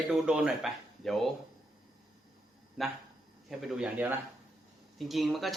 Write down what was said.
ดูโดรนหน่อยไป เดี๋ยว นะ แค่ไปดูอย่างเดียวนะ จริงๆมันก็